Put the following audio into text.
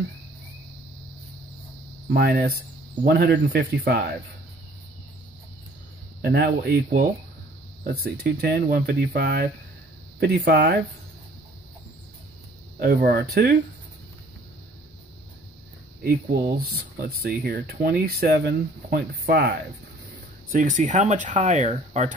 Minus 155. And that will equal, let's see, 210, 155, 55 over our 2 equals, let's see here, 27.5. So you can see how much higher our